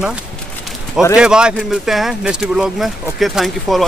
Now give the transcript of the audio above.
Okay bye, फिर मिलते हैं नेक्स्ट ब्लॉग में। Okay, thank you for.